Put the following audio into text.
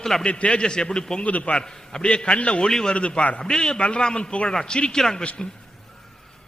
அப்படியே தேஜஸ் எப்படி பொங்குது பார், அப்படியே கண்ணில் ஒளி வருது பார், அப்படியே பலராமன் புகழான், சிரிக்கிறான் கிருஷ்ணன்.